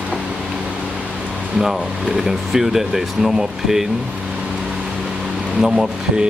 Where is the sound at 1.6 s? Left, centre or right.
Centre.